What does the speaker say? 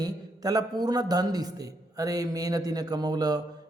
त्याला पूर्ण धन दिसते. अरे, मेहनतीने कमवलं.